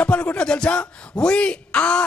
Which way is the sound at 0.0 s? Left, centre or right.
Centre.